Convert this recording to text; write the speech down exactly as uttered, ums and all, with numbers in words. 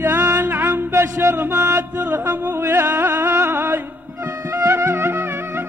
يا العم بشر ما ترهم وياي.